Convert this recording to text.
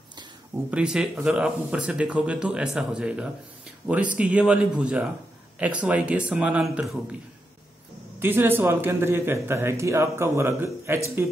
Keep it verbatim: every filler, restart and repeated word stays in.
ऊपरी से अगर आप ऊपर से देखोगे तो ऐसा हो जाएगा और इसकी ये वाली भुजा एक्स वाई के समानांतर होगी। तीसरे सवाल के अंदर ये कहता है कि आपका वर्ग एच पी।